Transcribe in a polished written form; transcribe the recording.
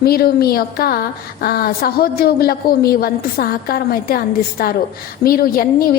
మీరు మీ యొక్క సహోద్యోగులకు మీ వంతు సహకారం అయితే అందిస్తారు. మీరు ఎన్ని